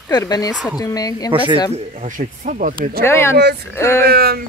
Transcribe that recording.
Körbenézhetünk még, én veszem. Ha egy szabad, De olyan.